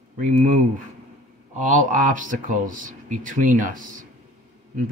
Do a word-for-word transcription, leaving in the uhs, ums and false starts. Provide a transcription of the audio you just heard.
Remove all obstacles between us.